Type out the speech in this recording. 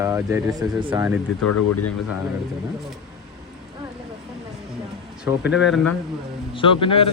ആചാര്യ സാന്നിധ്യത്തോടു കൂടി ഞങ്ങൾ സാധനം എടുത്താണ്. ഷോപ്പിന്റെ പേരെന്താ? ഷോപ്പിന്റെ പേര്?